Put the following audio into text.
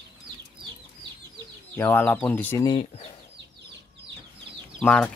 Ya walaupun di sini.